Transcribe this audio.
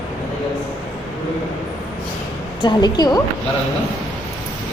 झाले की हो. बरोबर ना?